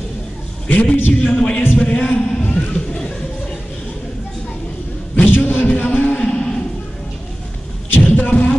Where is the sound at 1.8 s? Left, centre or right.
Left.